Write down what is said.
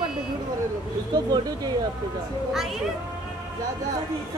उसको फोटो चाहिए आपके साथ। आइए। जा जा।